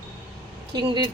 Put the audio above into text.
চিংড়ির।